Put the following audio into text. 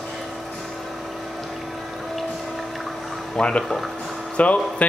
Wonderful. So,